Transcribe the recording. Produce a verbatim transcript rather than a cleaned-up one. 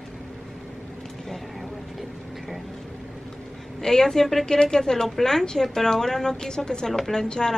Ella siempre quiere que se lo planche, pero ahora no quiso que se lo planchara.